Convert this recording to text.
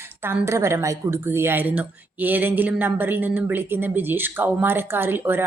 തന്ത്രപരമായി കുടുക്കുകയായിരുന്നു. ഏതെങ്കിലും നമ്പറിൽ നിന്നും വിളിക്കുന്ന ബിജീഷ് കൗമാരക്കാരിൽ ഒരാൾ.